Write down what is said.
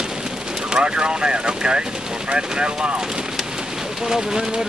Roger on that, okay. We're passing that along. Let's went over Linwood.